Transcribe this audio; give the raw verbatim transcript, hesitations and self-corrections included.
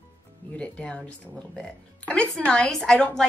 Mute it down just a little bit. I mean, it's nice. I don't like